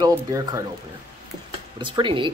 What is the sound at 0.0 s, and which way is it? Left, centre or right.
Speech, centre.